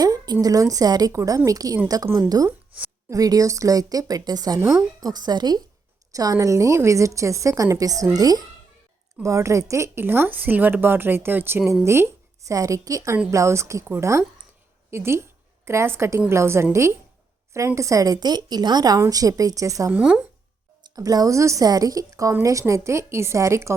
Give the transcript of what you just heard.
ఇందులోని శారీ కూడా మీకు ఇంతకుముందు వీడియోస్లో అయితే పెట్టేశాను. ఒకసారి ఛానల్ని విజిట్ చేస్తే కనిపిస్తుంది. బార్డర్ అయితే ఇలా సిల్వర్ బార్డర్ అయితే వచ్చింది శారీకి అండ్ బ్లౌజ్కి కూడా. ఇది cross cutting blouse అండి. ఫ్రంట్ సైడ్ అయితే ఇలా round shape ఇచ్చేసాము. Blouse sari combination అయితే ఈ శారీ.